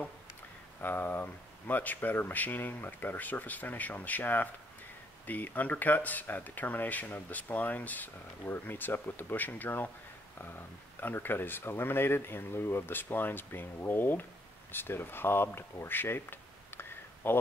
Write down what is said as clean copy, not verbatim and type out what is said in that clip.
Much better machining, much better surface finish on the shaft. The undercuts at the termination of the splines where it meets up with the bushing journal, undercut is eliminated in lieu of the splines being rolled instead of hobbed or shaped. All